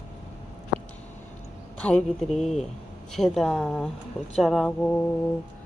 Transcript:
다육이들이 죄다 웃자라고.